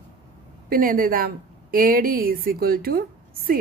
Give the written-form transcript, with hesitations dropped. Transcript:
പിന്നെ എന്ത് എഴുതാം? AD is equal to CD.